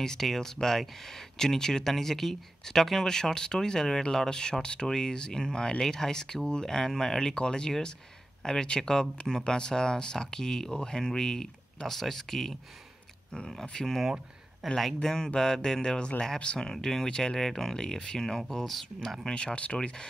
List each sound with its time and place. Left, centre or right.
0.0 s speech: centre
15.0 s speech: centre
19.3 s speech: left